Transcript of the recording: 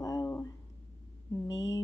Hello, me.